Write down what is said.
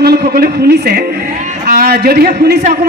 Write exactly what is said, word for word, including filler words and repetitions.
আপোনালোক সকলোৱে শুনিছে, যদিহে শুনিছে অকণমান।